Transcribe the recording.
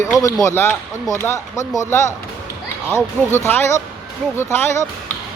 โอ้มันหมดละมันหมดละมันหมดละ เอาลูกสุดท้ายครับ ลูกสุดท้ายครับ